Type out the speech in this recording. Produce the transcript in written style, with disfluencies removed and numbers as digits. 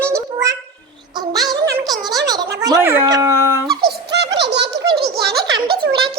വേണ്ടി പോവാ. എന്തായാലും നമുക്ക് എങ്ങനെയാ വരുന്ന പോലെ Maya. Fish trap റെഡിയാക്കിക്കൊണ്ടിരിക്കുകയാണ്. കമ്പി ചൂടാക്കി.